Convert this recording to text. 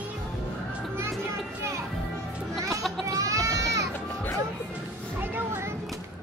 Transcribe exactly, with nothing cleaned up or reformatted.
Not your dress. My dress. I don't want.